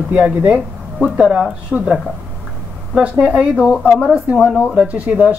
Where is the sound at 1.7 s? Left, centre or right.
Centre.